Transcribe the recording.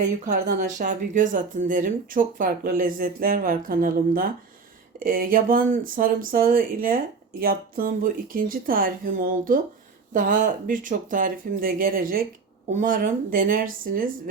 Yukarıdan aşağı bir göz atın derim. Çok farklı lezzetler var kanalımda. Yaban sarımsağı ile yaptığım bu ikinci tarifim oldu. Daha birçok tarifim de gelecek. Umarım denersiniz.